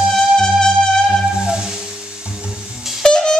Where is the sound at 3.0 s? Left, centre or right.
Left.